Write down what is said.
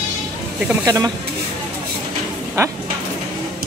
Teka makan nama? Hah?